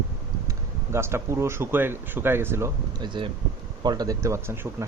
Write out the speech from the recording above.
গাছটা পুরো শুকায় গেছিলো, এই যে ফলটা দেখতে পাচ্ছেন শুকনা।